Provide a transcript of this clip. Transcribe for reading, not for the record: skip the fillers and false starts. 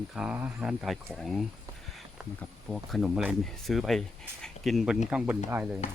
ค้าร้านขายของ นะครับพวกขนมอะไรซื้อไป กินบนข้างบนได้เลยนะ